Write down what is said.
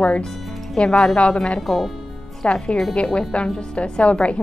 He invited all the medical staff here to get with them just to celebrate him.